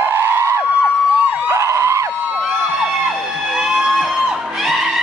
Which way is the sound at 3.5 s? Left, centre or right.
Centre.